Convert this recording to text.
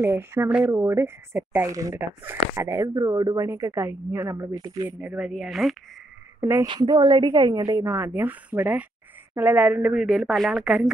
അല്ലേ, നമ്മുടെ റോഡ് സെറ്റായിട്ടുണ്ട് കേട്ടോ. അതായത് റോഡ് പണിയൊക്കെ കഴിഞ്ഞു, നമ്മൾ വീട്ടിലേക്ക് വരുന്നൊരു വഴിയാണ്. പിന്നെ ഇത് ഓൾറെഡി കഴിഞ്ഞതായിരുന്നു ആദ്യം. ഇവിടെ നിങ്ങളെല്ലാവരും എന്റെ വീഡിയോയിൽ പല ആൾക്കാരും.